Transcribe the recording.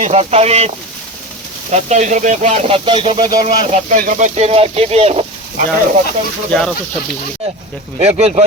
27, 27 रुपये एक वार, 27 रुपये दोन वार, 27 रुपये तीन वार, KBS. 27 रुपये. 1126. 21. 21.